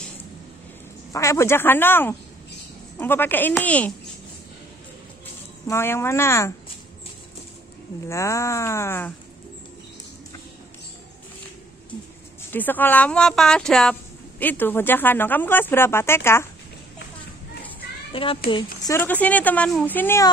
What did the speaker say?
Pakai bocah ganong. Mau pakai ini? Mau yang mana? Lah. Di sekolahmu apa ada itu bocah ganong? Kamu kelas berapa? TK? TKB. Suruh ke sini temanmu. Sini yo.